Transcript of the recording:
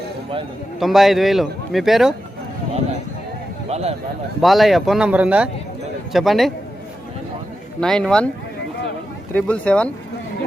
95,000. మీ పేరు? Balayya. Phone number ఉందా? చెప్పండి. 91777.